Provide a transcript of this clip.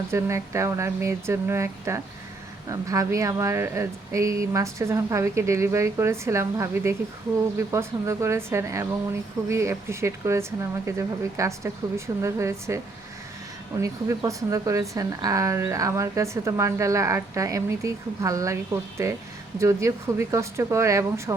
জন্য একটা, ওনার মেয়ের জন্য একটা। ভাবি আমার এই মাছটা যখন ভাবিকে ডেলিভারি করেছিলাম, ভাবি দেখে খুবই পছন্দ করেছেন এবং উনি খুবই অ্যাপ্রিসিয়েট করেছেন আমাকে যে ভাবি কাজটা খুবই সুন্দর হয়েছে, উনি খুবই পছন্দ করেছেন। আর আমার কাছে তো মান্ডালা আর্টটা এমনিতেই খুব ভালো লাগে করতে, যদিও খুবই কষ্টকর এবং।